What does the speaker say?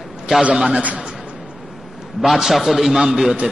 क्या ज़माना था, बादशाह खुद इमाम भी होते।